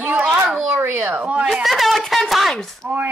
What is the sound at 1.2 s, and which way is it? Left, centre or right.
Speech, centre.